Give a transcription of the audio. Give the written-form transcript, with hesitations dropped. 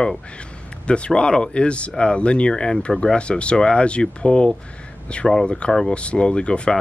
The throttle is linear and progressive, so as you pull the throttle, the car will slowly go faster.